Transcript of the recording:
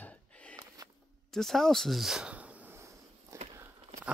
This house is,